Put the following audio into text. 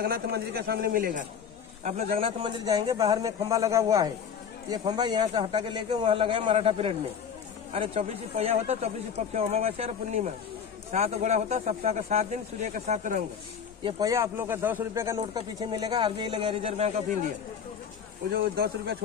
जगन्नाथ मंदिर के सामने मिलेगा। आप लोग जगन्नाथ मंदिर जाएंगे, बाहर में खम्बा लगा हुआ है। ये खम्बा यहाँ से हटा के लेके वहाँ लगाया मराठा पीरियड में। अरे 24 पहिया होता, 24 पक्ष, अमावस्या और पूर्णिमा, 7 घोड़ा होता, सप्ताह का 7 दिन, सूर्य का 7 रंग। ये पहिया आप लोग का 10 रुपये का नोट का पीछे मिलेगा। RBI लगा, reserve bank of India. वो जो 10 रुपया।